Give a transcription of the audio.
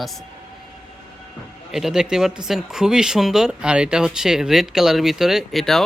আছে। এটা দেখতে পারতেছেন খুবই সুন্দর। আর এটা হচ্ছে রেড কালারের ভিতরে, এটাও।